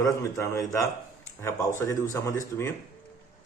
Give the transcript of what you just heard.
खरंच मित्रांनो, एकदा ह्या पावसाच्या दिवसामध्येच तुम्ही.